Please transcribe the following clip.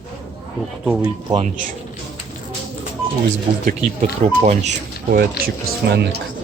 Фруктовий панч. Колись був такий Петро Панч, поет чи письменник.